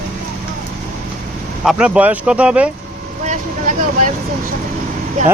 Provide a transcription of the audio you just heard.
আপনার বয়স কত হবে? বয়স।